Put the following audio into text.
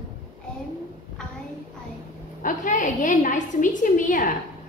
M-I-I. Okay, again, nice to meet you, Mia.